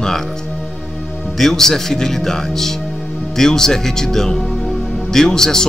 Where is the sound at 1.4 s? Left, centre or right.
Centre.